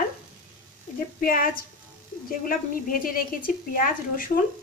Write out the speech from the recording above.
এই যে পেঁয়াজ যেগুলো আমি ভেজে রেখেছি, পেঁয়াজ রসুন।